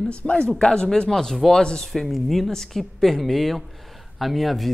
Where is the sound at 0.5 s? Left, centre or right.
Centre.